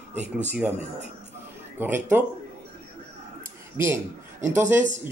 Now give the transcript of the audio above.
exclusivamente. ¿Correcto? Bien, entonces.